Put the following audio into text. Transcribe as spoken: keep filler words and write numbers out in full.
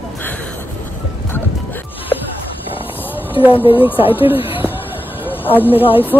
I am very excited. आज मेरा iPhone.